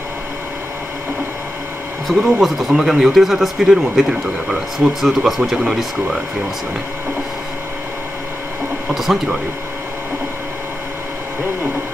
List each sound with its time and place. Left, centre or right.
2.0 s speech: centre
8.9 s speech: centre